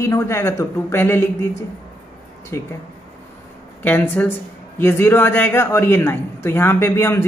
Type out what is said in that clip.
हो जाएगा तो 2 पहले लिख दीजिए, ठीक है, कैंसिल्स, ये 0 आ जाएगा और ये 9, तो यहाँ पे भी हम।